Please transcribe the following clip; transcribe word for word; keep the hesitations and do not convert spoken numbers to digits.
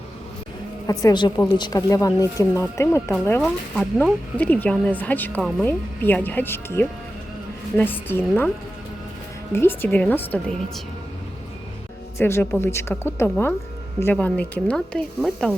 А це вже поличка для ванної кімнати металева, а дно дерев'яне з гачками, п'ять гачків, настінна двісті дев'яносто дев'ять. Це вже поличка кутова для ванної кімнати металева.